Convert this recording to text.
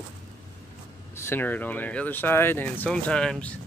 Center it on the other side, and sometimes